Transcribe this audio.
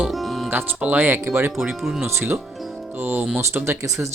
গাছপালায় একেবারে পরিপূর্ণ ছিল। তো most of the cases.